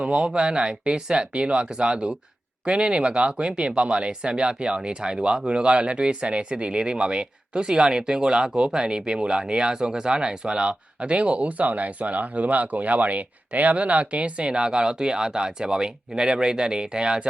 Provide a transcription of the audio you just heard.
မမောပန်းနိုင်ပေးဆက်ပြေးလွှားကစားသူကွင်းထဲနေမကကွင်းပြင်ပမှာလည်းစံပြဖြစ်အောင်နေထိုင်သူပါ။ဘရူနိုကတော့လက်တွေ့ဆန်တဲ့စစ်သည်လေးသိန်းပါပဲ။သူ့ဆီကနေသွင်းဂိုးလားဂိုးဖန်တီးပေးမှုလားနေရာစုံကစားနိုင်စွမ်းလားအသင်းကိုဦးဆောင်နိုင်စွမ်းလားလူသမားအကုန်ရပါတယ်။ဒဏ်ရာပြဿနာကင်းစင်တာကတော့သူ့ရဲ့အားသာချက်ပါပဲ။ United ပရိသတ်တွေဒဏ်ရာကြော